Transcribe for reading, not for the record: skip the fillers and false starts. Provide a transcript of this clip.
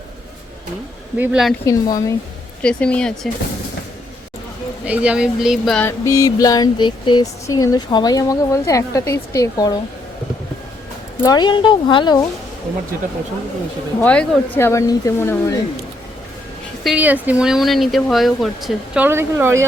B blunt কিনবো আমি, ট্রেসেমি আছে। এই যে আমি বি ব্লান্ট দেখতে এসেছি, কিন্তু সবাই আমাকে বলছে একটাতেই স্টে করো। লরিয়ালটাও ভালো। তোমার যেটা পছন্দ তুমি সেটা। ভয় করছে আবার নিতে মনে মনে, সিরিয়াসলি মনে মনে নিতে ভয়ও করছে। চলো দেখি লরিয়াল।